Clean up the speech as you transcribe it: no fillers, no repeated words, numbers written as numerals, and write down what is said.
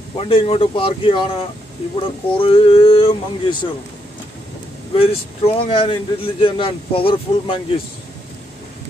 വണ്ടി ഇങ്ങോട്ട് പാർക്ക് ചെയ്യാണ്. ഇവിടെ കുറേ monkeys, very strong and intelligent and powerful monkeys.